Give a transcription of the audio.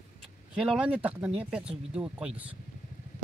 Hello la ni tak na ni pet chu video koi dis.